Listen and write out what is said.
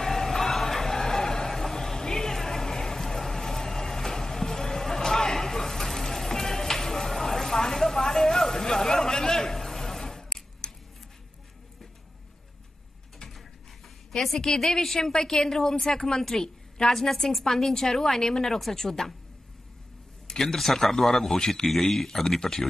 ఇదే విషయంపై కేంద్ర హోంశాఖ మంత్రి రాజ్నాథ్ సింగ్ స్పందించారు. ఆయన ఏమన్నారు ఒకసారి చూద్దాం. केंद्र सरकार द्वारा घोषित की गई अग्निपथ।